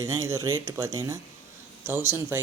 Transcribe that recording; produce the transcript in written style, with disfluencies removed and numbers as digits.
தான். இதோட ரேட்டு பார்த்தீங்கன்னா 1500.